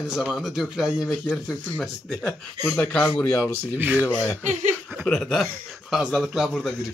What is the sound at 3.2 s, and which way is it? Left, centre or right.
Speech, left.